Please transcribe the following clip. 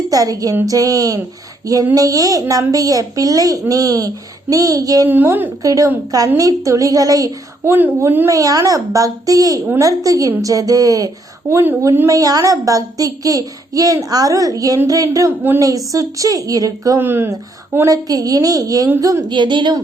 தருகின்றேன். என்னையே நம்பிய பிள்ளை நீ. நீ என் முன் கிடும் கண்ணீர் துளிகளை உன் உண்மையான பக்தியை உணர்த்துகின்றது. உன் உண்மையான பக்திக்கு என் அருள் என்றென்றும் உன்னை சுற்றி இருக்கும். உனக்கு இனி எங்கும் எதிலும்.